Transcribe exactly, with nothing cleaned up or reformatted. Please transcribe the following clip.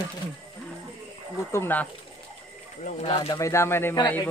Gutom na. Na damay-damay na yung mga ibon.